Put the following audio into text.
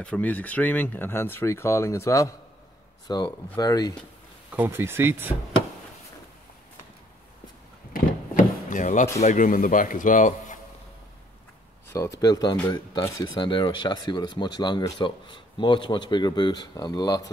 For music streaming and hands-free calling as well. So very comfy seats. Yeah, lots of legroom in the back as well. So it's built on the Dacia Sandero chassis, but it's much longer, so much, much bigger boot and lots of